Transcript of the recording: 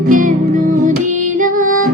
কেন দিলা?